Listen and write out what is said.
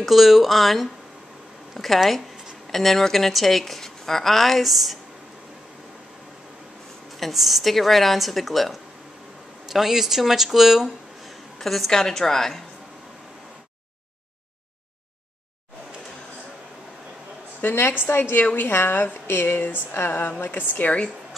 Glue on, okay, and then we're going to take our eyes and stick it right onto the glue. Don't use too much glue because it's got to dry. The next idea we have is like a scary